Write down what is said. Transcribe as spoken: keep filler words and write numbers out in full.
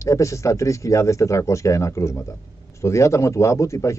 έπεσε στα τρεις χιλιάδες τετρακόσια ένα κρούσματα. Στο διάταγμα του Άμποτ υπάρχει